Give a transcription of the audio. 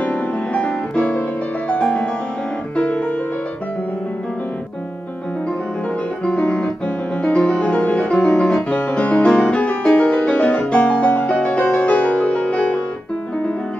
(no speech)